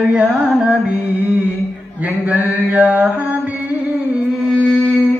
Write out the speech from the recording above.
யா நபி, எங்கள் யா ஹபீப்.